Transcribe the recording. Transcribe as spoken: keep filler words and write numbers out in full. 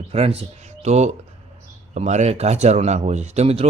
Friends, તો મારે ઘાસચારો નાખવો છે. તો મિત્રો.